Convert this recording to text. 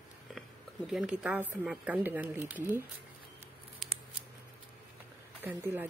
Kemudian kita sematkan dengan lidi. Ganti lagi.